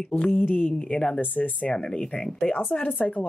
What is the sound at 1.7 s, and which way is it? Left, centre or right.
Speech, centre.